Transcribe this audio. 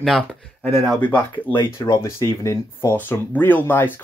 Nap, and then I'll be back later on this evening for some real nice.